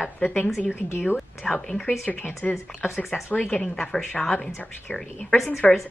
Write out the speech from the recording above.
The things that you can do to help increase your chances of successfully getting that first job in cybersecurity. First things first,